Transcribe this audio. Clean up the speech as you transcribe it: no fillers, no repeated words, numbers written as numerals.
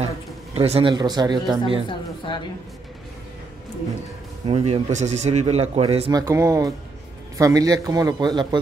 Rezan el rosario también. Rezamos el rosario. Muy bien, pues así se vive la cuaresma. ¿Cómo, familia, cómo la puedo